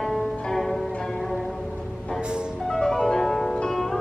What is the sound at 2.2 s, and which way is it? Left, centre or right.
Music, centre.